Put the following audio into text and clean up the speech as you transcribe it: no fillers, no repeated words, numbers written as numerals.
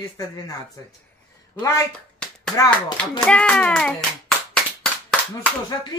312. Лайк, браво, аплодисменты. Ну что ж, отлично.